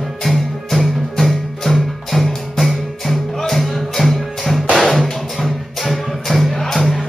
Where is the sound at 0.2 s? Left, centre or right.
Centre.